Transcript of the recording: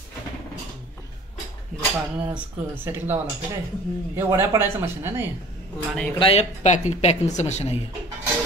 इथं पाणी सेटिंग लावावं लागतं काय? हे वड्या पडायचं मशीन आहे ना हे? आणि इकडं आहे पॅकिंगचं मशीन आहे.